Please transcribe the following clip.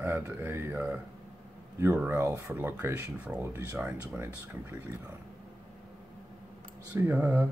Add a URL for location for all the designs when it's completely done. See ya!